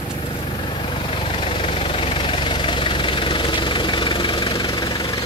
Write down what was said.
(no speech)